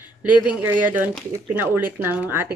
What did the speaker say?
Living area doon, pinaulit ng ate.